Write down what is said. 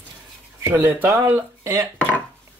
Je l'étale et